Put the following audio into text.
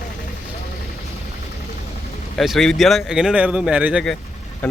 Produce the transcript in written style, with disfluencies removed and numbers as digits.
ശ്രീവിദ്യയുടെ എങ്ങനെയുണ്ടായിരുന്നു മാരേജൊക്കെ?